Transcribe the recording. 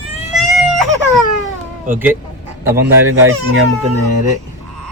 Okay, അപ്പൊ എന്തായാലും guys ഇനി നമുക്ക് നേരെ.